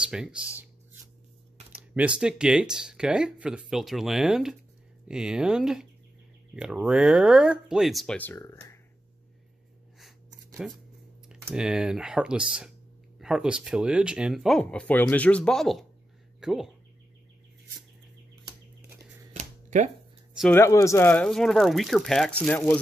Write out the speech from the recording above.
Sphinx. Mystic Gate, okay, for the filter land. And we got a rare Blade Splicer. Okay. And Heartless Pillage, and oh, a foil Mishra's Bauble. Cool. Okay, so that was one of our weaker packs, and that was